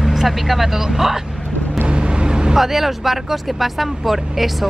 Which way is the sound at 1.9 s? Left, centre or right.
Right.